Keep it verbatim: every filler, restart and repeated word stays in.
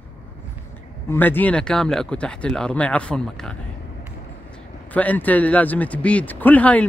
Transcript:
مدينة كاملة اكو تحت الأرض ما يعرفون مكانها. فانت لازم تبيد كل هاي.